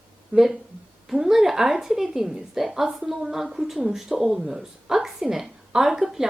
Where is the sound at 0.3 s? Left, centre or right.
Right.